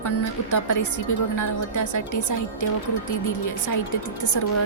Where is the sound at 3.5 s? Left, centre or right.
Left.